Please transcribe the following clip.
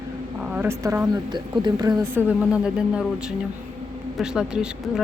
Ресторану, куди пригласили мене на день народження. Прийшла трішки.